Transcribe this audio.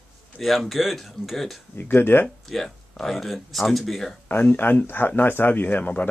Yeah, I'm good. I'm good. You good, yeah? Yeah. How you doing? It's good to be here. And nice to have you here, my brother.